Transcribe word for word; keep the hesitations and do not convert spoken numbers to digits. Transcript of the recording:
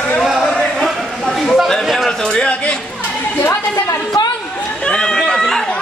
¿Usted es miembro de seguridad aquí? ¡Llévate ese maricón!